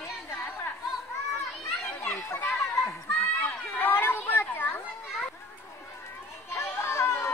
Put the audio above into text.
あれおばあちゃん。